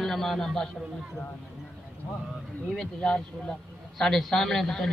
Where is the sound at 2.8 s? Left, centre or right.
Centre.